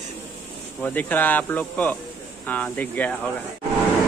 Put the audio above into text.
वो दिख रहा है आप लोग को? हाँ दिख गया होगा।